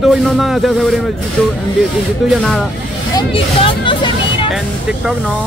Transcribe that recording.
YouTube no nada se hace en YouTube ya nada. En TikTok no se mira. En TikTok no.